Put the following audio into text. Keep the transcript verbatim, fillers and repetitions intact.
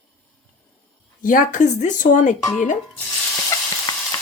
Yağ kızdı, soğan ekleyelim.